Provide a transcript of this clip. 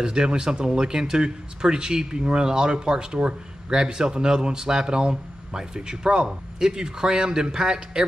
It's definitely something to look into. It's pretty cheap. You can run an auto parts store, grab yourself another one, slap it on, might fix your problem. If you've crammed and packed